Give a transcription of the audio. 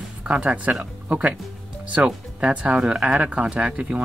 Contact setup. Okay, so that's how to add a contact. If you want.